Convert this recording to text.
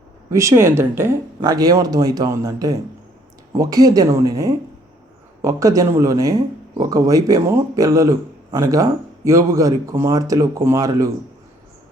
విషయం ఏంటంటే, నాకేమర్థమవుతా ఉందంటే, ఒకే దినమునే, ఒక్క దినములోనే ఒకవైపేమో పిల్లలు అనగా యోబు గారి కుమార్తెలు కుమారులు.